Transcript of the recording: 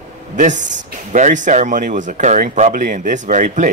This very ceremony was occurring probably in this very place.